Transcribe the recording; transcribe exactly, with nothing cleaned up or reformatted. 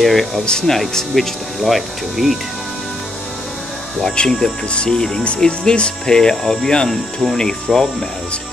Area of snakes which they like to eat. Watching the proceedings is this pair of young tawny frogmouths.